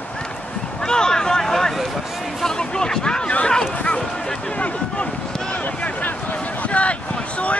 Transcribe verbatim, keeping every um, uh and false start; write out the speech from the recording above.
Last season.